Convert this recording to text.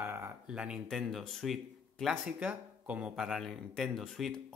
La Nintendo Switch clásica como para la Nintendo Switch.